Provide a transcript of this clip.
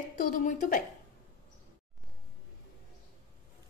Tudo muito bem.